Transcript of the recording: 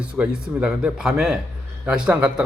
수가 있습니다. 근데 밤에 야시장 갔다가.